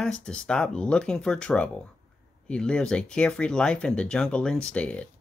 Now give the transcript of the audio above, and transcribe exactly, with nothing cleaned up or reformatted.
To stop looking for trouble. He lives a carefree life in the jungle instead.